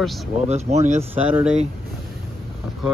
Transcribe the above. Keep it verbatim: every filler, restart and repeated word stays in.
Well, this morning is Saturday. Of course.